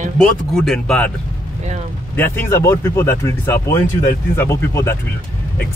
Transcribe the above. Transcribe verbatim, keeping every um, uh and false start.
Both good and bad. Yeah. There are things about people that will disappoint you. There are things about people that will.